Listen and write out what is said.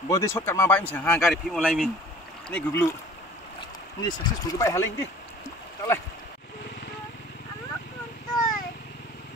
Body shortcut ma bai msang ha gari phimo lai mi. Ni guglu. Ni successful khe bai halai di. Tale.